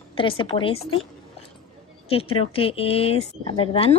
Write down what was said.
13 por este, que creo que es, la verdad no.